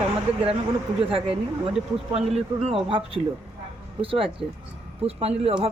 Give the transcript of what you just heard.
আমাদের গ্রামে কোনো পুজো থাকেনি, আমাদের পুষ্পাঞ্জলির কোনো অভাব ছিল, বুঝতে পারছেন? পুষ্পাঞ্জলির অভাব।